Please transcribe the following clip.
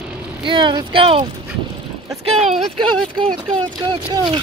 Yeah, let's go. Let's go, let's go, let's go, let's go, let's go, let's go.